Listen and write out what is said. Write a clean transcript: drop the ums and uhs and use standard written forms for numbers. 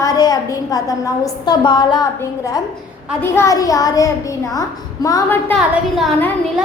யார் அப்படின்னு பார்த்தோம்னா உஸ்தபாலா அப்படிங்கிற அதிகாரி யார் அப்படின்னா மாவட்ட அளவிலான நில